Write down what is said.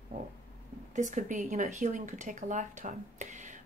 Or this could be, you know, healing could take a lifetime.